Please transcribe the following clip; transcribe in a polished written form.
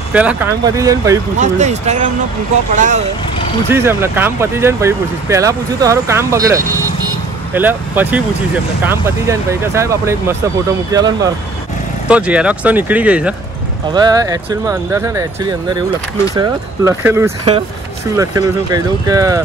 પહેલાં કામ પતી જાય ને પછી પૂછું. મસ્ત ઇન્સ્ટાગ્રામ નો પૂંખો પડાયો. પૂછીશ એમને, કામ પતી જાય ને પછી પૂછીશ. પહેલાં પૂછ્યું તો સારું કામ બગડે, એટલે પછી પૂછીશ એમને કામ પતી જાય ને પછી કે સાહેબ, આપણે એક મસ્ત ફોટો મૂકી આલો ને મારો. તો ઝેરોક્સ તો નીકળી ગઈ છે. હવે એકચ્યુઅલમાં અંદર છે ને, એકચ્યુઅલી અંદર એવું લખેલું છે, શું લખેલું છે હું કહી દઉં કે.